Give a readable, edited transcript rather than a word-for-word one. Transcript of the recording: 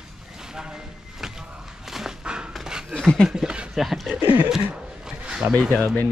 Và bây giờ bên.